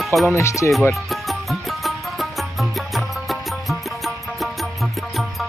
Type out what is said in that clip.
ফলন এসছে এবার।